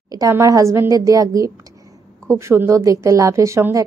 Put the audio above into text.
এটা আমার হাজব্যান্ডের দেয়া গিফট, খুব সুন্দর দেখতে, লাভের সঙ্গে।